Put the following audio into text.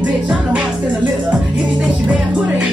Bitch, I'm the hardest in the litter. If you think she bad, put her in.